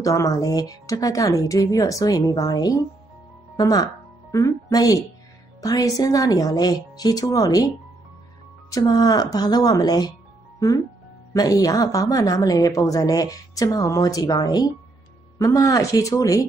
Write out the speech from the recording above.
သွားမှလဲတစ်ဖက်ကနေတွေးပြီးတော့စိုးရိမ်မိပါတယ်။မမဟမ်မအေးဘာတွေစဉ်းစားနေရလဲရေချိုးတော့လေ။ကျမဘာလုပ်ရမလဲဟမ်မအေးကဘာမှနားမလည်တဲ့ပုံစံနဲ့ကျမကိုမော့ကြည့်ပါတယ်။မမရေချိုးလေ။